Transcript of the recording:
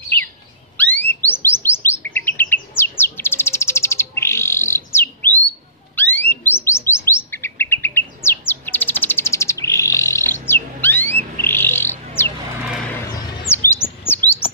(no speech)